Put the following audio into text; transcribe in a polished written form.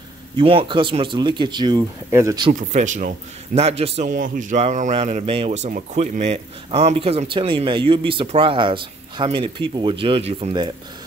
You want customers to look at you as a true professional, not just someone who's driving around in a van with some equipment. Because I'm telling you, man, you'll be surprised how many people will judge you from that.